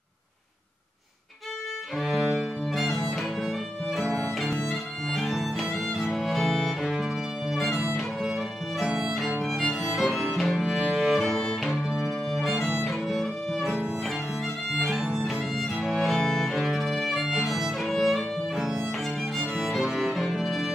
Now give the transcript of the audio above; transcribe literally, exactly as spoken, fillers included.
(no speech)